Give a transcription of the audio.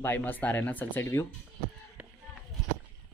भाई मस्त आ रहा है ना सनसेट व्यू।